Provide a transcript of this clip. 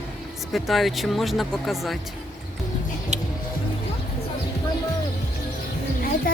Спитаю, чи можна показати.